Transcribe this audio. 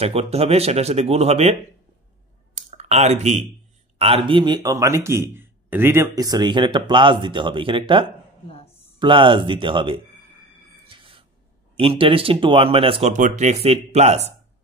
করতে হবে, সেটার সাথে গুণ হবে আরভি। আরভি মানে কি? সরি, এখানে একটা প্লাস দিতে হবে, এখানে একটা প্লাস দিতে হবে। Interest into one minus corporate tax rate plus।